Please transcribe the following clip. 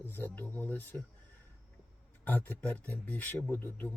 Задумалися. А тепер тим більше буду думати.